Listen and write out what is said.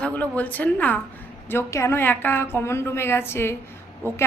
কথাগুলো বলছেন না যে ও কেন একা কমন রুমে গেছে, ও।